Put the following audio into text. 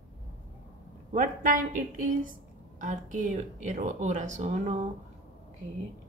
What time it is? A che ora sono? Ok.